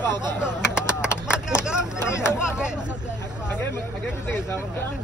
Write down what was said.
Marka garoonka waa kee? Xagee ku tegaysaa marka?